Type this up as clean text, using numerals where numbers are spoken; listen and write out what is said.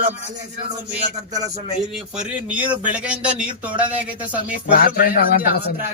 ಇಲ್ಲಿ ಬರೀ ನೀರು ಬೆಳಗ್ಗೆಯಿಂದ ನೀರ್ ತೋಡೋದೇ ಆಗೈತೆ ಸ್ವಾಮಿ. ರಾತ್ರಿಯಿಂದ ಅವಾಂತರ ಸ್ವಾಮಿ.